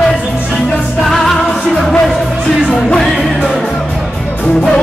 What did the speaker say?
She got style, she got grace, she's a winner.